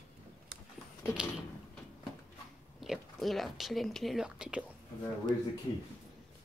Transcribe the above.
The key. Yep, we accidentally locked the door. Okay, where's the key?